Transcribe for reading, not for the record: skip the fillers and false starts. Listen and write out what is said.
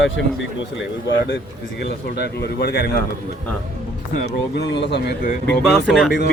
പ്രാവശ്യം ബിഗ് ബോസിലെ ഒരുപാട് physical assault ആയിട്ടുള്ള ഒരുപാട് കാര്യങ്ങൾ നടന്നിട്ടുണ്ട്. റോബിനുള്ള സമയത്ത് ബിഗ് ബോസിനെ.